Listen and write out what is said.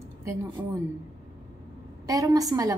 Ganoon. Pero mas malambot.